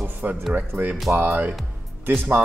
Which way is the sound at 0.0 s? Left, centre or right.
Right.